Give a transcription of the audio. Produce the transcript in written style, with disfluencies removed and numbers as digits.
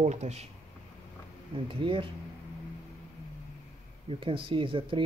Voltage. And here you can see the 3.